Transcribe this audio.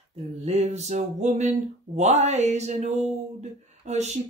There lives a woman wise and old. She